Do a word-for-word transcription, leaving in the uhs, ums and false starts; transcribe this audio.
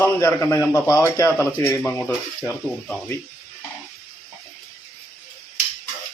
ഒന്നും ചേർക്കണ്ട, നമ്മുടെ പാവയ്ക്ക തിളച്ച് കഴിയുമ്പോൾ അങ്ങോട്ട് ചേർത്ത് കൊടുത്താൽ മതി.